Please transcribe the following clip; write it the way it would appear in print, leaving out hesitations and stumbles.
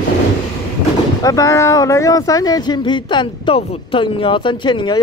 拜拜啦！我来用三千青皮蛋豆腐汤哦，3000哦。